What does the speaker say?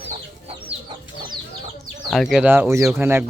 আর কেরা ওই যে ওখানে এক।